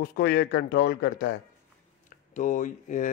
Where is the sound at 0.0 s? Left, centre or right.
Left.